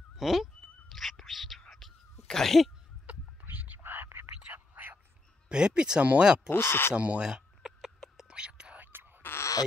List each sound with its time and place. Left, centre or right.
0.1 s goat: centre
0.8 s whispering: centre
2.2 s sneeze: centre
3.1 s whispering: right
5.5 s speech: centre
6.5 s speech: left
7.0 s a sound: centre
8.3 s whispering: centre
8.8 s a sound: right
9.2 s a sound: left